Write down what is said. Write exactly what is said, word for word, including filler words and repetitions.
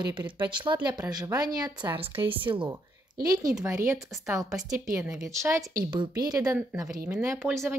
Предпочла для проживания Царское Село. Летний дворец стал постепенно ветшать и был передан на временное пользование.